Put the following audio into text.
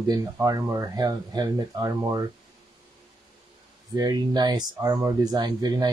Armor, helmet armor. Very nice armor design, very nice.